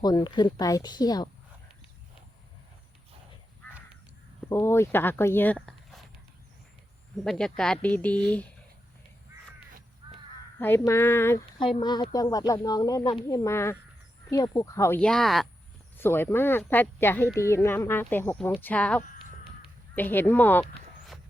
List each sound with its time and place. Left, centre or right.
0.0 s speech: centre
4.4 s speech: centre
7.3 s speech: centre
10.0 s crow: centre
10.6 s speech: centre